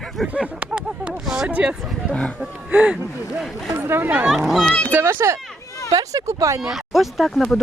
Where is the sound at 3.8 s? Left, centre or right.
Right.